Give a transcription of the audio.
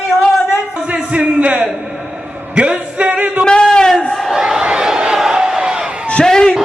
İhanet sesinde gözleri durmaz. Şey.